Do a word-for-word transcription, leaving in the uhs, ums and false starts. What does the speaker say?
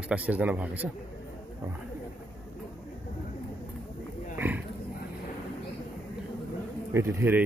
अवस्था सिर्जना भएको छ। यति धेरै।